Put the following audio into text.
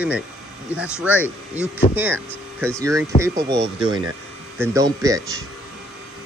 That's right. You can't, because you're incapable of doing it. Then don't bitch.